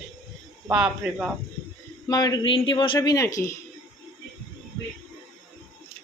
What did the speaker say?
বাপ রে বাপ। মাম, একটু গ্রিন টি বসাবি নাকি?